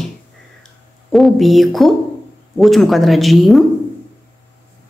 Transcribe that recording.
O bico, o último quadradinho.